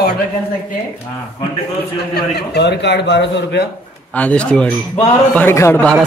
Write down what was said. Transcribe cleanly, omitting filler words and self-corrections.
Order कर सकते हैं। हाँ, कांटेक्ट करो शिवम तिवारी को। पर कार्ड 1200 रुपया। आदेश तिवारी, पर कार्ड 12।